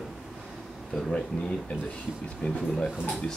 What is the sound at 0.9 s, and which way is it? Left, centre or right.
Speech, centre.